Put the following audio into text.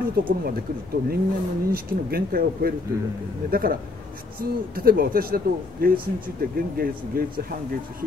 るところまで来ると人間の認識の限界を超えるというわけですね。だから普通、例えば私だと芸術について現芸術、芸術、反芸術、非